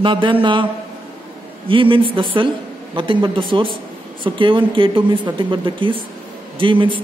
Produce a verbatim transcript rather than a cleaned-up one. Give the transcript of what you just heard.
Now then uh, E means the cell, nothing but the source. So K one, K two means nothing but the keys. G means